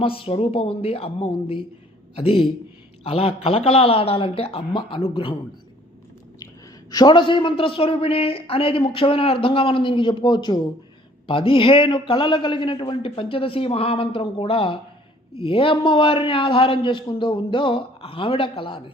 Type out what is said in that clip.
స్వరూపం ఉంది, అమ్మ ఉంది. అది అలా కళకళలాడాలంటే అమ్మ అనుగ్రహం ఉండాలి. షోడశీ మంత్రస్వరూపిణి అనేది ముఖ్యమైన అర్థంగా మనం దీనికి చెప్పుకోవచ్చు. 15 కళలు కలిగినటువంటి పంచదశి మహామంత్రం కూడా ఏ అమ్మవారిని ఆధారం చేసుకుందో ఉందో ఆవిడ కళ అనేది.